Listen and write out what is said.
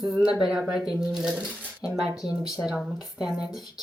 Sizinle beraber deneyeyim dedim. Hem belki yeni bir şeyler almak isteyenlere de fikir.